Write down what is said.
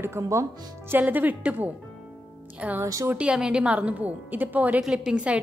എടുക്കുമ്പം ചിലത് വിട്ടു പോവും, ഷൂട്ട് ചെയ്യാൻ വേണ്ടി മറന്നു പോവും. ഇതിപ്പോൾ ഓരോ ക്ലിപ്പിങ്സ് ആയിട്ട്.